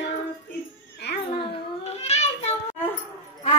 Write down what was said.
Hello.